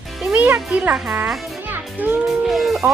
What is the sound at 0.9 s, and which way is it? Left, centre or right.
Speech, centre.